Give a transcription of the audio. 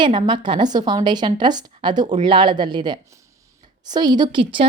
ನಮ್ಮ ಕನಸು foundation trust, ಅದು ಉಳ್ಳಾಳದಲ್ಲಿದೆ. ಸೊ ಇದು ಕಿಚನ್.